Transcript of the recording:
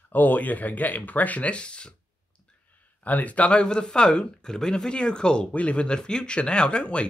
Or you can get impressionists. And it's done over the phone. Could have been a video call. We live in the future now, don't we?